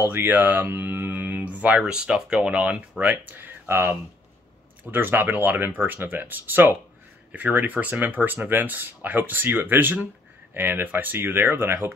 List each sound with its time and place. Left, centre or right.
0.1 s speech: right